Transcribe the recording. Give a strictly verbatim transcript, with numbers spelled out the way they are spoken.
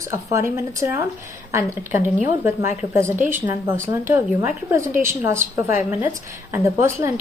Of forty minutes around, and it continued with micro presentation and personal interview. Micro presentation lasted for five minutes and the personal